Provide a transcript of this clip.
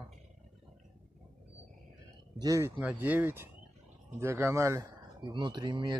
9 на 9 диагональ и внутренний.